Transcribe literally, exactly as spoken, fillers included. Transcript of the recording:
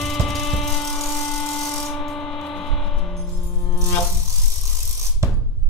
(no speech)